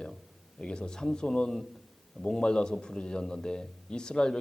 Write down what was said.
여기서 삼손은 목말라서 부르짖었는데 이스라엘.